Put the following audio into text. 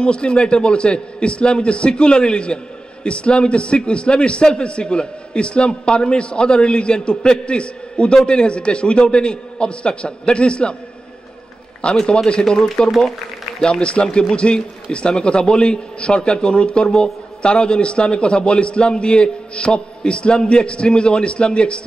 Muslim writer বলেছে, Islam is a secular religion. Islam itself is secular. Islam permits other religion to practice without any hesitation, without any obstruction. That is Islam. আমি তোমাদের সেটা অনুরোধ করব যে আমরা ইসলামকে বুঝি, ইসলামের কথা বলি। সরকারকে অনুরোধ করব তারাও যেন ইসলামের কথা বলে। ইসলাম দিয়ে সব, ইসলাম দিয়ে এক্সট্রিমিজম, ইসলাম দিয়ে।